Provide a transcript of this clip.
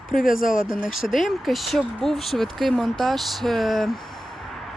Прив'язала до них ШДМки, щоб був швидкий монтаж.